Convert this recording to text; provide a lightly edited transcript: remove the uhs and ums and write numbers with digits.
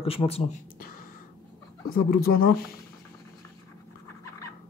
Jakoś mocno zabrudzona.